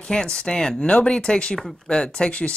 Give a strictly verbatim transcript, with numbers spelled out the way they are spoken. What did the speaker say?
Can't stand. Nobody takes you uh, takes you.